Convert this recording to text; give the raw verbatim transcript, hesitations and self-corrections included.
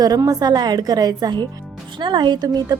गरम मसाला ॲड करायचा आहे. ऑप्शनल आहे, तुम्ही इथं.